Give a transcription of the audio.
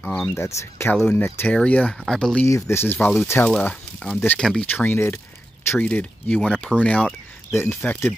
That's Calonectaria, I believe. This is Volutella. This can be treated. You want to prune out the infected